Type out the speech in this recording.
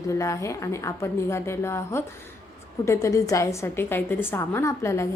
आहे आणि आपण निघालेलो आहोत कुठेतरी जायसाठी, काहीतरी सामान आपल्याला.